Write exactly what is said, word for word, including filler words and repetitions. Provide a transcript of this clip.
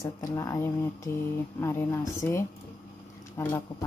Setelah ayamnya dimarinasi, lalu aku